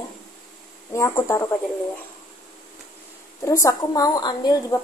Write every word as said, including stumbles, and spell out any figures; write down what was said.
Ini aku taruh aja dulu ya. Terus aku mau ambil jilbab.